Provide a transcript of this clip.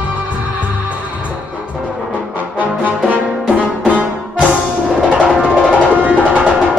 (no speech)